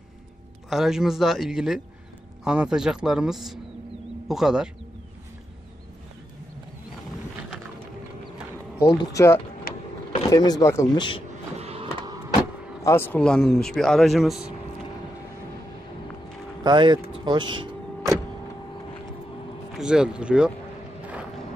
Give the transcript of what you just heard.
Aracımızla ilgili anlatacaklarımız bu kadar. Oldukça temiz bakılmış, az kullanılmış bir aracımız. Gayet hoş, güzel duruyor.